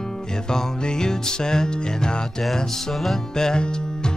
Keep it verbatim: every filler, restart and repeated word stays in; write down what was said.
If only you'd sat in our desolate bed.